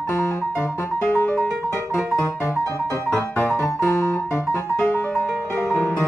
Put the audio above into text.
(no speech)